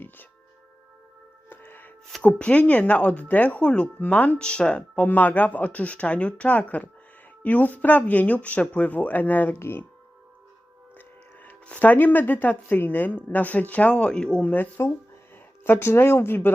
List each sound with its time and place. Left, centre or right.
1.5 s music: left
2.2 s speech: left
4.4 s speech: centre
4.9 s a woman's voice: left
9.6 s speech: left
11.4 s a woman's voice: left; by 14.4 s centre
14.4 s a woman's voice: left
15.6 s speech: left